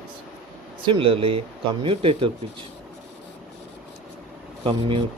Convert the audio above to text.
Similarly, commutator pitch.